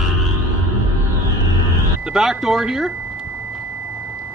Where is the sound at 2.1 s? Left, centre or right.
Centre.